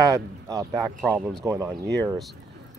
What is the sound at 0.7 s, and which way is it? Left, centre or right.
Speech, centre.